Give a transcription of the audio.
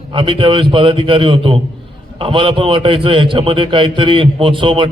आम्ही त्यावेळेस पदाधिकारी होतो, आम्हाला पण वाटायचं ह्याच्यामध्ये काहीतरी महोत्सव.